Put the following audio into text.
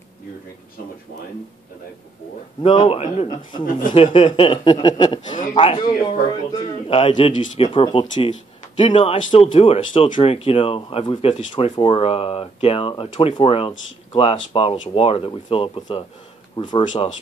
You were drinking so much wine the night before? No, I did used to get purple teeth. Dude, no, I still do it. I still drink, you know, we've got these 24-ounce glass bottles of water that we fill up with a reverse